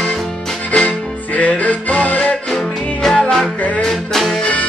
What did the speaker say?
Si eres pobre te humilla la gente.